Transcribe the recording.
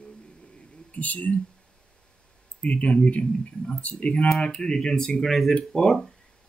কিসে? Return return return. আচ্ছা, এখানে আমার একটা রিটার্ন সিঙ্ক্রোনাইজের পর।